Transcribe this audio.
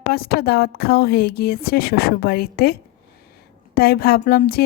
5টা দাওয়াত খাওয়া হয়ে গিয়েছে শ্বশুরবাড়িতে, তাই ভাবলাম যে।